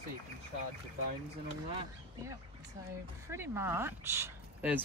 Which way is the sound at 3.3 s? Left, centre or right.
Centre.